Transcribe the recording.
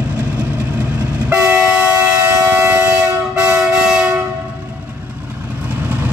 (no speech)